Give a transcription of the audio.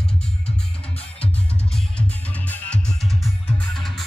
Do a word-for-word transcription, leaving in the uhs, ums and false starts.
(no speech)